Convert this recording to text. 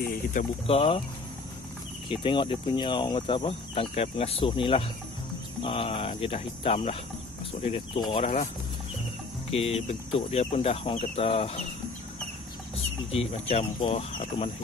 Kita buka. Okey, tengok dia punya orang kata apa, tangkai pengasuh ni lah. Dia dah hitam lah. Maksud dia, dia tua dah lah. Okey, bentuk dia pun dah orang kata sebiji macam buah apa mana.